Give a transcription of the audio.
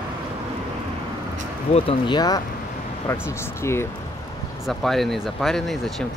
Вот он я, практически запаренный-запаренный, зачем-то.